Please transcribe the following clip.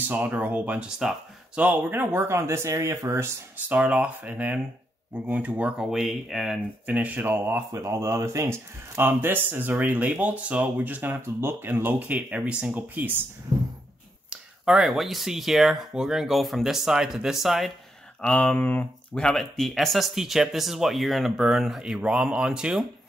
Solder a whole bunch of stuff. So we're gonna work on this area first, start off, and then we're going to work our way and finish it all off with all the other things. This is already labeled, so we're just gonna have to look and locate every single piece. All right, what you see here, we're gonna go from this side to this side. We have the SST chip. This is what you're gonna burn a ROM onto.